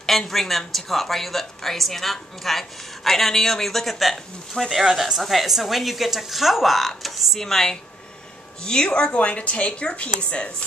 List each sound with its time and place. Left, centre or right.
0.3 s a woman's voice: centre
8.6 s a woman's voice: left